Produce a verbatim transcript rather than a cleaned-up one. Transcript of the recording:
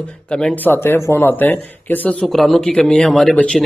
Comments आते हैं, phone आते हैं कि सर शुक्राणु की कमी है, हमारे बच्चे।